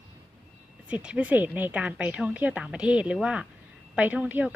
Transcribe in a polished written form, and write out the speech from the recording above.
สิทธิพิเศษในการไปท่องเที่ยวต่างประเทศหรือว่าไปท่องเที่ยว